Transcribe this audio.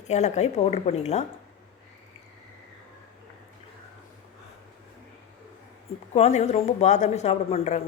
ஏலக்காய் பவுட்ரு பண்ணிக்கலாம். குழந்தைங்க வந்து ரொம்ப பாதாமே சாப்பிட மாட்றாங்க.